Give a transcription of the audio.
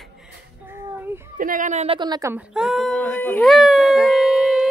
Tiene ganas de andar con la cámara. Ay.